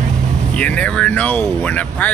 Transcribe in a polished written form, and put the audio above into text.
You never know when a pirate.